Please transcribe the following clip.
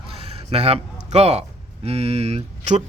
นะครับ ก็ ชุด